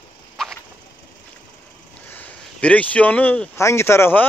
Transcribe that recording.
Direksiyonu hangi tarafa?